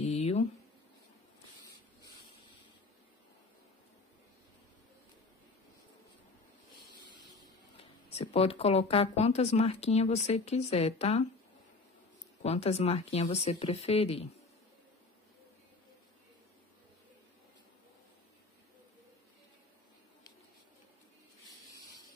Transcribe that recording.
Você pode colocar quantas marquinhas você quiser, tá? Quantas marquinhas você preferir.